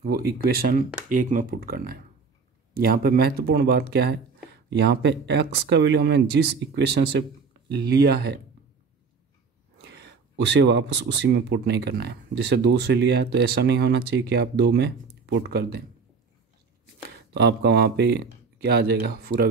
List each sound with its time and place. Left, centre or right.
0.0 s speech: right
9.8 s speech: right
17.3 s speech: right